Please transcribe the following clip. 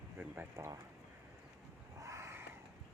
ขึ้นไปต่อ